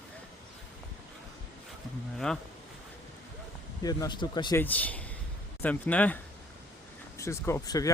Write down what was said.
Kamera. Jedna sztuka siedzi. Następne. Wszystko.